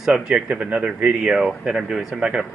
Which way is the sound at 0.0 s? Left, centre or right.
Centre.